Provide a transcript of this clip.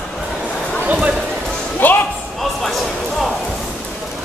Box! Ausweichen.